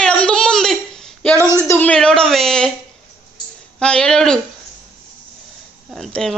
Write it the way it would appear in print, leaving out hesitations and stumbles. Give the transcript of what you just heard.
ఎడ దుమ్ము ఉంది, ఎడుంది దుమ్ము, ఏడవడవే, ఏడోడు అంతే.